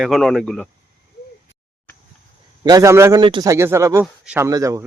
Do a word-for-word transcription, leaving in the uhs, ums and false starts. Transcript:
এখন অনেকগুলো। গাইস, আমরা এখন একটু সাইকেল চালাবো, সামনে যাবো।